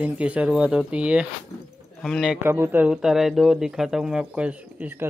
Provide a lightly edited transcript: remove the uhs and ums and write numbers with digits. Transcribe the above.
दिन की शुरुआत होती है। हमने कबूतर उतारा है दो, दिखाता हूँ मैं आपको इसका।